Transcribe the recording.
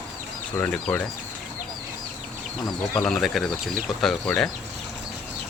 చూడండి కోడె మన భూపాలన్న దగ్గరికి వచ్చింది కొత్తగా కోడె.